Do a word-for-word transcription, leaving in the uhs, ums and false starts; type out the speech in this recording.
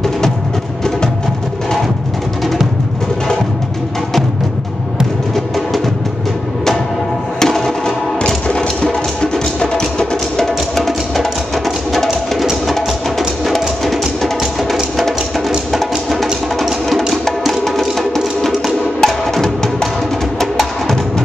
(no speech)